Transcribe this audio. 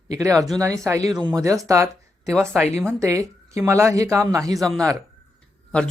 इकडे अर्जुन आणि सायली रूममध्ये असतात तेव्हा सायली म्हणते की मला हे काम नाही जमणार. अर्जुन.